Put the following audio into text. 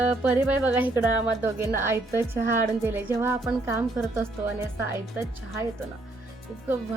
परीबाई बघा इकडं आम्हा दोघींना आयतं चहा आणून दिले. जेव्हा आपण काम करत असतो आणि असा आयतं चहा येतो ना, इतकं.